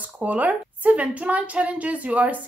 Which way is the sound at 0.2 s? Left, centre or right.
Right.